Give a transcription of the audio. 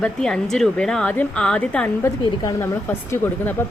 55 രൂപയാണ്. ആദ്യത്തെ 50 പേർക്കാണ് നമ്മൾ ഫസ്റ്റ് കൊടുക്കുന്നത്. അപ്പോൾ